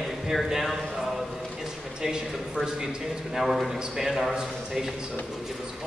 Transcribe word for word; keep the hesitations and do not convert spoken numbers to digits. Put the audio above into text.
We pared down uh, the instrumentation for the first few tunes, but now we're going to expand our instrumentation so it will give us